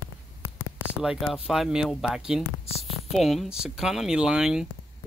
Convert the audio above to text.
It's like a 5 mil backing. It's foam. It's economy line.